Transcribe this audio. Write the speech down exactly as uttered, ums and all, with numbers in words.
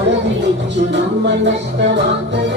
വിളിച്ചു നമ്മൾ നഷ്ടമാക്കരുത്.